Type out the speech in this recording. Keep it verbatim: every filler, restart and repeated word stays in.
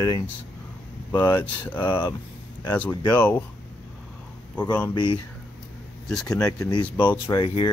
Fittings, but um, as we go, we're gonna be disconnecting these bolts right here.